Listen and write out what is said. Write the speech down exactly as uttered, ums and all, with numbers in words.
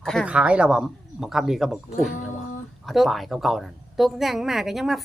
เอาไปขายแล้วว่าบังคับดีก็บักพุ่นแล้วว่าอันปลายเก่าๆนั่น ตกแรงมาก็ยังมา